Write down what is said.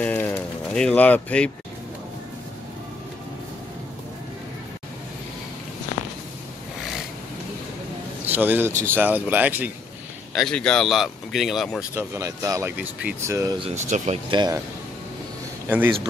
I need a lot of paper. So these are the two salads, but I actually got a lot. I'm getting a lot more stuff than I thought, like these pizzas and stuff like that. And these.